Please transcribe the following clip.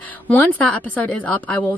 Once that episode is up, I will